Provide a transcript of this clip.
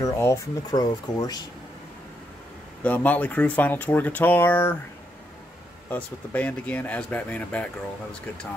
All from The Crow, of course. The Motley Crue Final Tour guitar. Us with the band again as Batman and Batgirl. That was a good time.